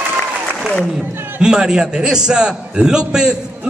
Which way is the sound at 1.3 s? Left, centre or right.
Centre.